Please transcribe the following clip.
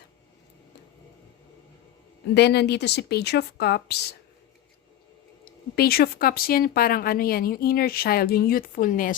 Then, nandito si Page of Cups. Page of Cups yan, parang ano yan, yung inner child, yung youthfulness.